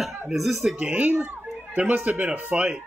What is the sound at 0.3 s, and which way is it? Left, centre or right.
Speech, centre.